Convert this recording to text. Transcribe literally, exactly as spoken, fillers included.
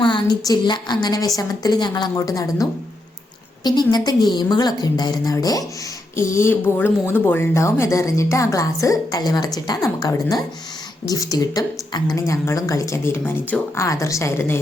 വാങ്ങിച്ചില്ല. അങ്ങനെ വിഷമത്തിൽ ഞങ്ങൾ അങ്ങോട്ട് നടന്നു. പിന്നെ ഇങ്ങനത്തെ ഗെയിമുകളൊക്കെ ഉണ്ടായിരുന്നു അവിടെ. ഈ ബോൾ മൂന്ന് ബോളുണ്ടാവും. ഇതെറിഞ്ഞിട്ട് ആ ഗ്ലാസ് തള്ളിമറിച്ചിട്ടാൽ നമുക്ക് അവിടുന്ന് ഗിഫ്റ്റ് കിട്ടും. അങ്ങനെ ഞങ്ങളും കളിക്കാൻ തീരുമാനിച്ചു. ആദർശമായിരുന്നു.